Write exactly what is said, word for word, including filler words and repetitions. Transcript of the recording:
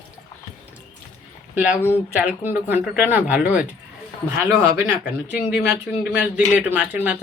লাউ চাল কুমড়ো ঘন্টটা না ভালো হয়েছে। ভালো হবে না কেন? চিংড়ি মাছ চিংড়ি মাছ দিলে একটু মাছের মাথা।